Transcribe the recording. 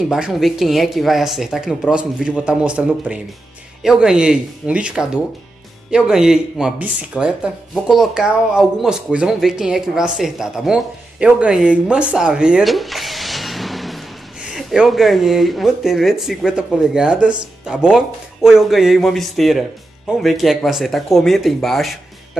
Embaixo, vamos ver quem é que vai acertar, que no próximo vídeo eu vou estar mostrando o prêmio. Eu ganhei um liquidificador, eu ganhei uma bicicleta, vou colocar algumas coisas, vamos ver quem é que vai acertar, tá bom? Eu ganhei uma Saveiro, eu ganhei uma TV de 50 polegadas, tá bom? Ou eu ganhei uma misteira. Vamos ver quem é que vai acertar, comenta aí embaixo.